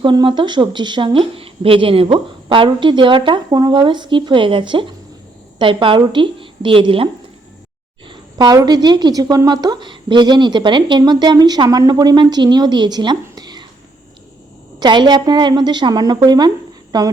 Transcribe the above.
মতো সবজির সঙ্গে ভেজে নেব। পাউরুটি দেওয়াটা কোনোভাবে স্কিপ হয়ে গেছে, তাই পাউরুটি দিয়ে দিলাম। পাউরুটি দিয়ে কিছুক্ষণ মতো ভেজে নিতে পারেন। এর মধ্যে আমি সামান্য পরিমাণ চিনিও দিয়েছিলাম। চাইলে আপনারা এর মধ্যে সামান্য পরিমাণ টমেটো।